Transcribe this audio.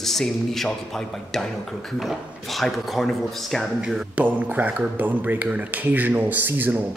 The same niche occupied by Dinocrocuta. Hypercarnivore, scavenger, bone cracker, bone breaker, and occasional seasonal